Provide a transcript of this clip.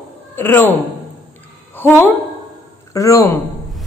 Rome. Home, Rome.